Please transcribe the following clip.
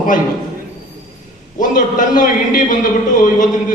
ರೂಪಾಯಿ ಇವತ್ತು. ಒಂದು ಟನ್ನು ಹಿಂಡಿ ಬಂದುಬಿಟ್ಟು ಇವತ್ತಿನ.